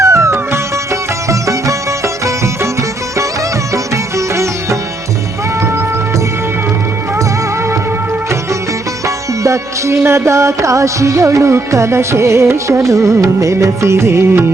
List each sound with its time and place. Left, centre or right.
0.0 s music: right
3.9 s sitar: right
9.0 s music: right